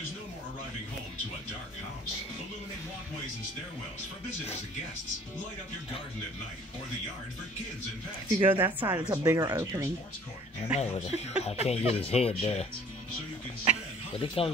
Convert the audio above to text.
There's no more arriving home to a dark house. Illuminate walkways and stairwells for visitors and guests. Light up your garden at night or the yard for kids and pets. If you go that side, it's a bigger opening. I know, but I can't get his head there. So you can spend But it comes.